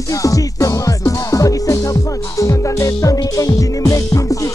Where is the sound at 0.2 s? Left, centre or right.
Left.